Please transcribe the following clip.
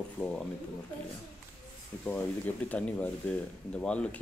Flow அமைப்பு இருக்கு இல்லையா? இப்போ இதுக்கு எப்படி தண்ணி வருது, இந்த வால்வு.